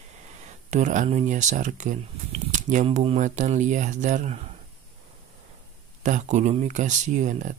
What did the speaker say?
tur anu nyasarkeun. Nyambung matan liyahdar tah kudu mikasieun.